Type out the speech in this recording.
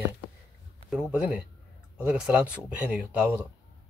Ugu badine odaga salaantiisa u bixinayo daawada.